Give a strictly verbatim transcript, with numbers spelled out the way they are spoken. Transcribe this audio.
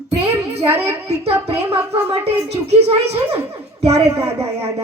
પ્રેમ, જ્યારે પિતા પ્રેમ આપવા માટે ઝૂકી જાય છે ને, ત્યારે દાદા યાદ.